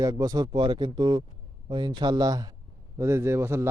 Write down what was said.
এক বছর পর কিন্তু ইনশাল্লাহ যদি যে বছর।